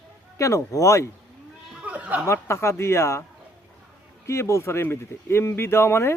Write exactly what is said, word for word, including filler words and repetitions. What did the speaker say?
কেন হয়? আমার টাকা দিয়া কে বলছে এমবি দিতে? এমবি দেওয়া মানে।